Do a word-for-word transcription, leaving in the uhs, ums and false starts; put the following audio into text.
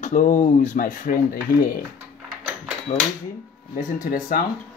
Close my friend here. Close him. Listen to the sound.